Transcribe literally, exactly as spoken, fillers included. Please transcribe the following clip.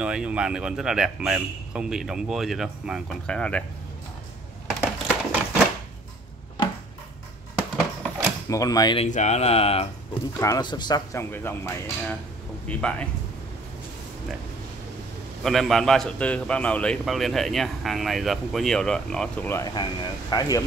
Nói nhưng màng này còn rất là đẹp, mềm, không bị đóng vôi gì đâu, màng còn khá là đẹp. Một con máy đánh giá là cũng khá là xuất sắc trong cái dòng máy không khí bãi. Đấy. Con em bán ba triệu tư, các bác nào lấy các bác liên hệ nhé. Hàng này giờ không có nhiều rồi, nó thuộc loại hàng khá hiếm.